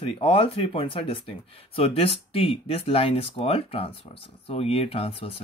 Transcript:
All 3 points are distinct. So this line is called transversal. So ये transversal.